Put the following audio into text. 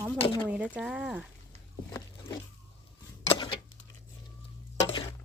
อมหุยๆ เลยจ้า